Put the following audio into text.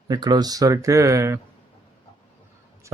ఇక్కడ వచ్చేసరికి.